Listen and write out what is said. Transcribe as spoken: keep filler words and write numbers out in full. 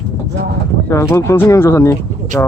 자, 권, 권승영 조사님. 자.